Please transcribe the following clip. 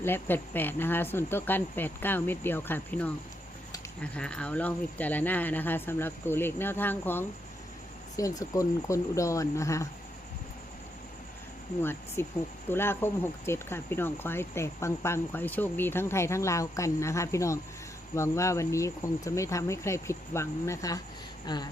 และ 88 นะคะ ส่วนตัวกัน 89 เม็ดเดียวค่ะพี่น้อง นะคะ เอาลองพิจารณานะคะสำหรับตัวเลขแนวทางของ เซียนสกลคนอุดรนะคะ งวด 16 ตุลาคม 67 ค่ะ พี่น้องขอให้แตกปังๆ ขอให้โชคดีทั้งไทยทั้งลาวกันนะคะ พี่น้อง หวังว่าวันนี้คงจะไม่ทำให้ใครผิดหวังนะคะ